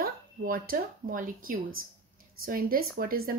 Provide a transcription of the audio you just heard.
Water molecules. So in this, what is the